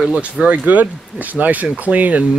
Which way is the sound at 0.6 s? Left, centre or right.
Right.